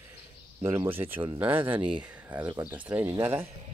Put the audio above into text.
No le hemos hecho nada, ni a ver cuántos trae, ni nada.